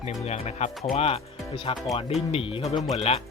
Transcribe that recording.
ในเมืองนะครับ เพราะว่าประชากรได้หนีเข้าไปหมดแล้ว